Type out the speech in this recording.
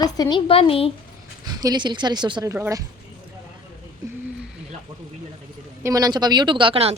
ತೋರಿಸ್ತೀನಿ ಬನ್ನಿ. ಇಲ್ಲಿ ಸಿಲ್ಕ್ ಸ್ಯಾರೀಸ್ ತೋರಿಸ್ತಾರೆ ಇದ್ರೊಳಗಡೆ. ನಿಮ್ಮನ್ನ ಒಂದು ಸ್ವಲ್ಪ ಯೂಟ್ಯೂಬ್ಗೆ ಹಾಕೋಣ ಅಂತ.